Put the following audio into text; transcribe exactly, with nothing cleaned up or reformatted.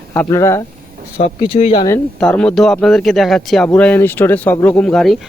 আপনারা সব কিছুই জানেন, তার মধ্যেও আপনাদেরকে দেখাচ্ছি আবু রায়হান স্টোরে সব রকম গাড়ি।